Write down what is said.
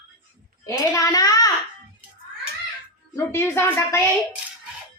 ఏ నానా, నువ్వు TV sound తక్కువ.